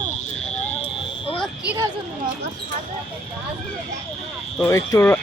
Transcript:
তো একটু।